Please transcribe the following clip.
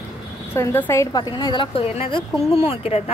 So இந்த side பார்த்தீங்கன்னா இதெல்லாம் என்னது குங்குமம் வைக்கிறது தான்.